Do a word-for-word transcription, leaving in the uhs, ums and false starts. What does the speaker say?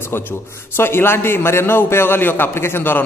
చేసుకోవచ్చు. సో ఇలాంటి మరెన్నో ఉపయోగాలు ఈ యొక్క అప్లికేషన్ ద్వారా.